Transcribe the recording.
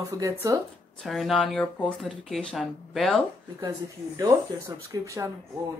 Don't forget to turn on your post notification bell, because if you don't, your subscription won't.